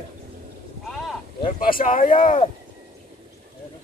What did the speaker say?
Pasaya.